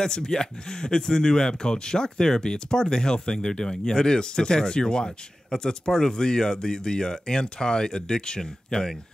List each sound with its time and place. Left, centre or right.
0.0 s speech: centre